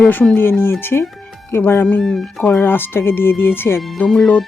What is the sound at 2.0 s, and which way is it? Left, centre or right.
Speech, centre.